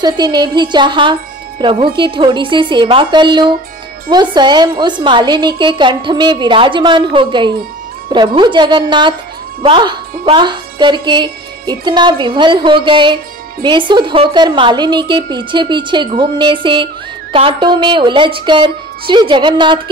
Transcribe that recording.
सरस्वती ने भी चाहा प्रभु की थोड़ी सी सेवा कर लूं। वो स्वयं उस मालिनी के कंठ में विराजमान हो गई। प्रभु जगन्नाथ वाह वाह करके इतना विह्वल हो गए, बेसुध होकर मालिनी के पीछे पीछे घूमने से कांटों में उलझकर श्री जगन्नाथ।